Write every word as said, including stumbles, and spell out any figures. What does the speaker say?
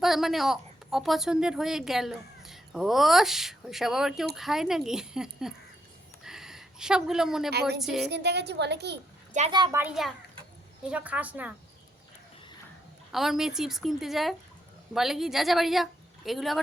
মানে অপছন্দের হয়ে গেল। ওস, ওইসব আবার কেউ খায় নাকি? সবগুলো মনে পড়ছে। চিপস কিনতে গেছি, বলে কি যা যা বাড়ি যা, এসব খাস না। আমার মেয়ে চিপস কিনতে যায়, বলে কি যা যা বাড়ি যা, এগুলো আবার।